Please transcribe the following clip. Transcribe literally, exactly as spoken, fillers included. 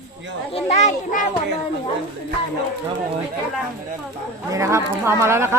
กินได้กินได้หมดเลยเนี่ยอันนี้กินได้หมด ครับผม นี่นะครับผมเอามาแล้วนะครับ